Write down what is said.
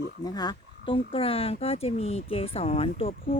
บนะคะ ตรงกลางก็จะมีเกสรตัวผู้